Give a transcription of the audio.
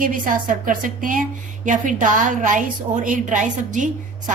के भी साथ सर्व कर सकते हैं, या फिर दाल, राइस और एक ड्राई सब्जी।